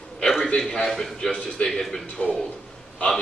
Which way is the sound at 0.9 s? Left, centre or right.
Centre.